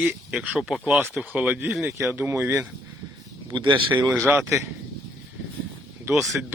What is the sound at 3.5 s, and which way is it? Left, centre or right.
Speech, right.